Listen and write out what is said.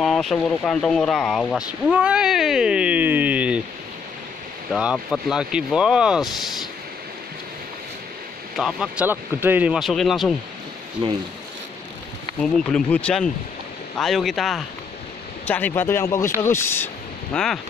Mau seluruh kantong ora awas. Woi. Dapat lagi, bos. Tapak jalak gede ini, masukin langsung. Mumpung belum hujan, ayo kita cari batu yang bagus-bagus. Nah.